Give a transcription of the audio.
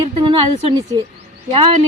நிறுத்துங்கன்னு அது சொன்னிச்சு. ஏன்?